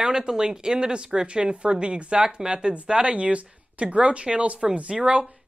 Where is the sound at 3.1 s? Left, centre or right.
Right.